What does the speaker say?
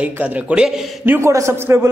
Like ಆದ್ರೆ ಕೊಡಿ, ನೀವು ಕೂಡ ಸಬ್ಸ್ಕ್ರೈಬ್.